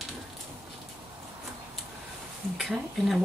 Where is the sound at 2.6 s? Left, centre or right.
Centre.